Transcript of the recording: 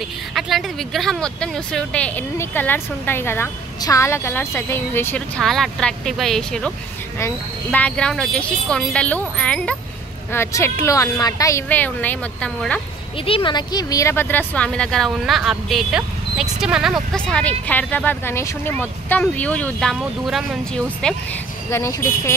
అట్లాంటిది విగ్రహం మొత్తం చూస్తుంటే ఎన్ని కలర్స్ ఉంటాయి కదా, చాలా కలర్స్ అయితే యూజ్ చేసారు, చాలా అట్రాక్టివ్గా చేసారు. అండ్ బ్యాక్గ్రౌండ్ వచ్చేసి కొండలు అండ్ చెట్లు అన్నమాట, ఇవే ఉన్నాయి మొత్తం కూడా. ఇది మనకి వీరభద్ర స్వామి దగ్గర ఉన్న అప్డేట్. నెక్స్ట్ మనం ఒక్కసారి ఖైరతాబాద్ గణేశుడిని మొత్తం వ్యూ చూద్దాము. దూరం నుంచి చూస్తే గణేశుడి ఫేస్.